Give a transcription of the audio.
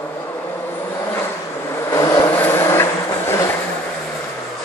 (no speech)